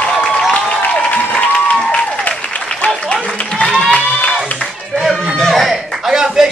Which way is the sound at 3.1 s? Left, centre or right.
Left.